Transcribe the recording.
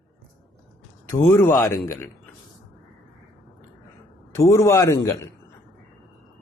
தூர்வாருங்கள், தூர்வாருங்கள்.